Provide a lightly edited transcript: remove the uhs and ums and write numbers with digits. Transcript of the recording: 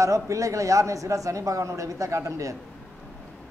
பிள்ளைகளை யார் நேசிக்கிறாரோ சனி பகவானுடைய வித்தை காட்ட முடியாது.